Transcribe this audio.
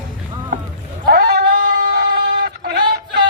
आवाज कुणाचा?